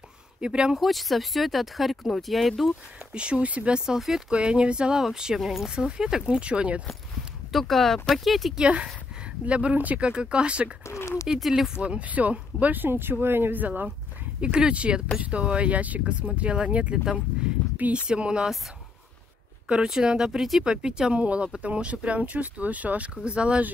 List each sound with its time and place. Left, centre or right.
0.4 s speech: centre
0.7 s speech: centre
3.1 s speech: centre
7.5 s speech: centre
8.5 s speech: centre
10.9 s a sound: left
11.8 s speech: right
14.4 s speech: centre
18.0 s speech: centre
19.9 s speech: centre